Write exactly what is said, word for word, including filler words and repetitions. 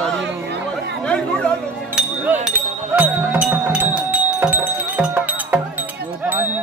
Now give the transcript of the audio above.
ஒரு பாசமா.